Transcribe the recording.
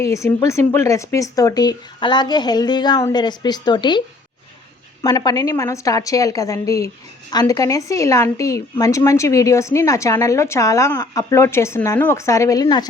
ఈ simple simple recipes తోటి, అలాగే హెల్తీగా ఉండే రెసిపీస్ తోటి మన పనిని మనం స్టార్ట్ చేయాలి కదండి. అందుకనేసి ఇలాంటి మంచి మంచి వీడియోస్ని నా ఛానల్లో చాలా అప్లోడ్ చేస్తున్నాను. ఒకసారి వెళ్ళి నా